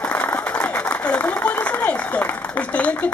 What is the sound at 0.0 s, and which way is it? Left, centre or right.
Speech, left.